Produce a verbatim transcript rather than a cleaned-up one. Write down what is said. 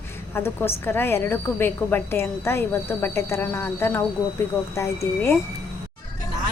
ಅದಕ್ಕೋಸ್ಕರ ಎರಡಕ್ಕೂ ಬೇಕು ಬಟ್ಟೆ ಅಂತ ಇವತ್ತು ಬಟ್ಟೆ ತರೋಣ ಅಂತ ನಾವು ಗೋಪಿಗೆ ಹೋಗ್ತಾ ಇದ್ದೀವಿ.